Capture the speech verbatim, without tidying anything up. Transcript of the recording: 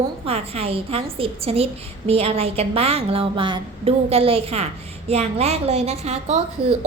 งกว่าไข่ทั้ง สิบ ชนิดมีอะไรกันบ้างเรามาดูกันเลยค่ะ อย่างแรกเลยนะคะก็คือ